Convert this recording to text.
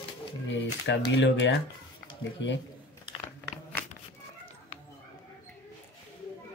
ये इसका बिल हो गया, देखिए।